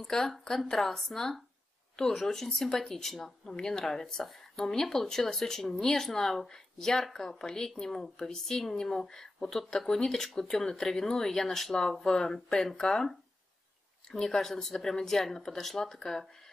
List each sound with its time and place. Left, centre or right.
0.0 s speech: centre